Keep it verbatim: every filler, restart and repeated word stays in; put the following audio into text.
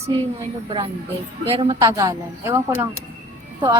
Kasi ano, branded. Pero matagalan. Ewan ko lang. Ito.